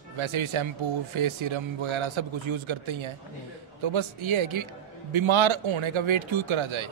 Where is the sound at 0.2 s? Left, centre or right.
Right.